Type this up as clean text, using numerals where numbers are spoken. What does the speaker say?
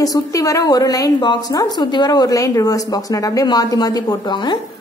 சுற்றி வர ஒரு line box not, சுற்றி வர ஒரு line reverse box not, அப்படியே மாற்றி மாற்றி போட்டுவாங்க.